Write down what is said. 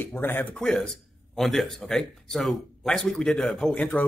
We're going to have the quiz on this, okay? So last week we did the whole intro.